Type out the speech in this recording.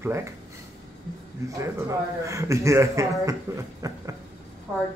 Plaque? You said or not? Tartar. Yeah. Hard.